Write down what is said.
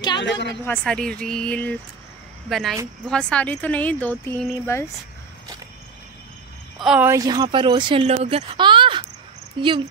क्या बोलते, बहुत सारी रील बनाई, बहुत सारी तो नहीं, 2-3 ही बस। और यहाँ पर रोशन लोग, ये।